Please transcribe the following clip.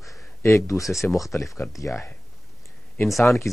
एक दूसरे से मुख्तलिफ कर दिया है। इंसान की।